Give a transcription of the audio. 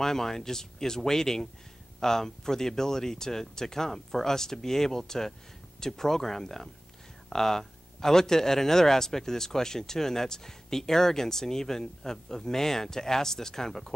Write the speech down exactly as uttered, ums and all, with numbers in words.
My mind, just is waiting um, for the ability to, to come, for us to be able to, to program them. Uh, I looked at, at another aspect of this question too, and that's the arrogance and even of, of man to ask this kind of a question.